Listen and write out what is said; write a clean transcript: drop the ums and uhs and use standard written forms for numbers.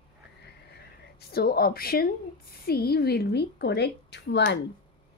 So option C will be correct one.